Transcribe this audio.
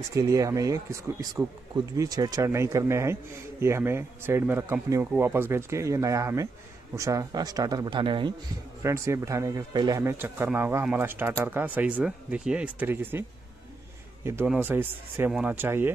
इसके लिए हमें ये इसको कुछ भी छेड़छाड़ नहीं करने हैं। ये हमें साइड में रख कंपनियों को वापस भेज के ये नया हमें उषा का स्टार्टर बिठाने हैं। फ्रेंड्स, ये बिठाने के पहले हमें चेक करना होगा हमारा स्टार्टर का साइज़। देखिए इस तरीके से ये दोनों साइज़ सेम होना चाहिए।